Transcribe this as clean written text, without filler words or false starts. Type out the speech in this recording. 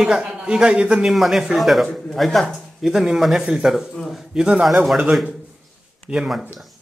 ಈಗ ಇದು ನಿಮ್ಮ ಮನೆ ಫಿಲ್ಟರ್ ಆಯ್ತಾ? ಇದು ನಿಮ್ಮ ಮನೆ ಫಿಲ್ಟರ್. ಇದು ನಾಳೆ ಒಡೆದೋಯ್ತು, ಏನ್ ಮಾಡ್ತೀರಾ?